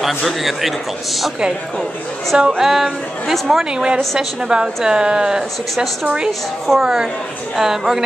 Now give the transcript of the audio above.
I'm working at Edukans. Okay, cool. So this morning we had a session about success stories for